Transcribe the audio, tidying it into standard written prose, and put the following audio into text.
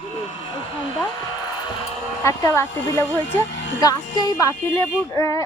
এখানটা একটা বাতাবি লেবু হয়েছে গাছটা। এই বাতি লেবুর।